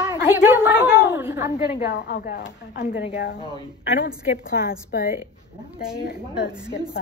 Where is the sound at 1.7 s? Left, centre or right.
Left.